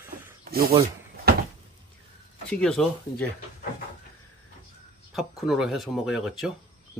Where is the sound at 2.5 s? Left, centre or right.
Centre.